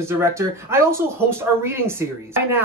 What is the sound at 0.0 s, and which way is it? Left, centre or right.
Speech, centre.